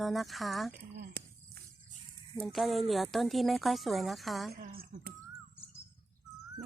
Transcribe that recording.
แล้วนะคะ ค่ะ มันก็เลยเหลือต้นที่ไม่ค่อยสวยนะคะ ค่ะ